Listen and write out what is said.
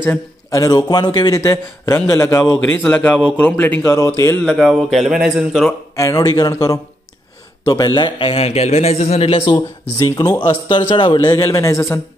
છે. અને રોકવાનું કેવી રીતે? રંગ લગાવો, ગ્રીસ લગાવો, ક્રોમ પ્લેટિંગ કરો, તેલ લગાવો, ગેલ્વેનાઇઝેશન કરો, એનોડીકરણ કરો. તો પહેલાં ગેલ્વેનાઇઝેશન એટલે શું? ઝીંકનું અસ્તર ચડાવો એટલે ગેલ્વેનાઇઝેશન.